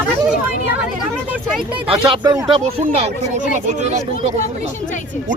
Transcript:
আচ্ছা, আপনার উঠে বসুন না, উঠে বসুন না, বলছিলেন আপনি উঠে বসুন না।